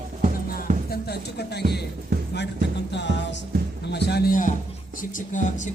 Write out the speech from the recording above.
ಅದನ್ನು ಅತ್ಯಂತ ಅಚ್ಚುಕಟ್ಟಾಗಿ ಮಾಡಿರ್ತಕ್ಕಂಥ ನಮ್ಮ ಶಾಲೆಯ ಶಿಕ್ಷಕ.